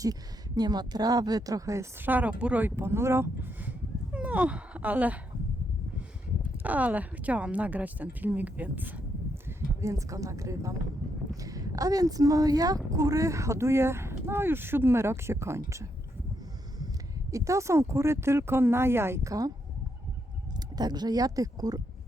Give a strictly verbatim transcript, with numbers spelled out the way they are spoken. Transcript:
Nie ma trawy, trochę jest szaro, buro i ponuro. No, ale, ale chciałam nagrać ten filmik, więc, więc go nagrywam. A więc ja kury hoduję, no już siódmy rok się kończy. I to są kury tylko na jajka. Także ja tych kur